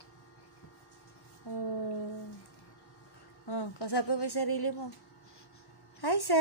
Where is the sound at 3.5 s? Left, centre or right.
Left.